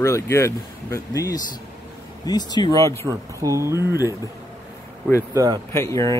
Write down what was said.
Really good, but these two rugs were polluted with pet urine.